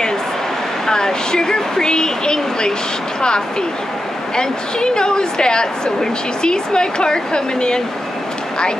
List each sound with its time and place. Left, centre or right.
0.8 s a woman's voice: centre